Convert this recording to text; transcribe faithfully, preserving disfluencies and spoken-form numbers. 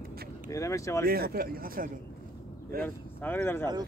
तेरह में चवालीस। यहाँ पे यहाँ से आ जाओ। इधर सागर, इधर से आ जाओ।